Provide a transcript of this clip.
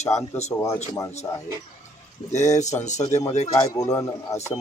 शांत स्वभावाची माणसं आहे. ते संसदेमध्ये काय बोलन असं.